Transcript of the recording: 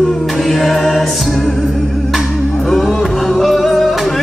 ኢየሱስ።